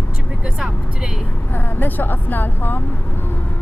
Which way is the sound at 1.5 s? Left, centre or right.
Left.